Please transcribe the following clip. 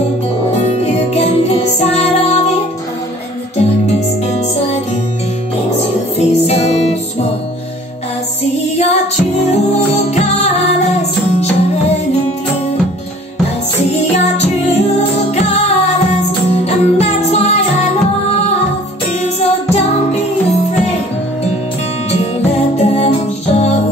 You can lose sight of it all, and the darkness inside you makes you feel so small. I see your true colors shining through. I see your true colors, and that's why I love you. So don't be afraid to let them show.